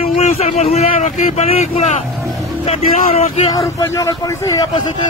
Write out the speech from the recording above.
Un salvó el juidero aquí, película. Se tiraron aquí, agarró un peñón el policía positivo.